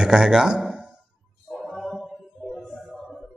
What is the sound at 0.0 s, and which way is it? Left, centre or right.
Speech, centre.